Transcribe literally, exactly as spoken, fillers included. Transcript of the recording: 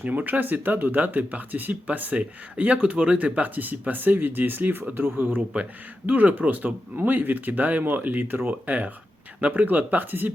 Часі та додати participe passé. Як утворити participe passé від дієслів другої групи? Дуже просто: ми відкидаємо літеру R. Наприклад, participe.